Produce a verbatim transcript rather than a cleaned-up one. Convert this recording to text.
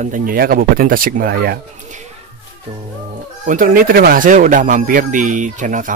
Jaya, Kabupaten Tasikmalaya. Tuh. Untuk ini terima kasih udah mampir di channel kami.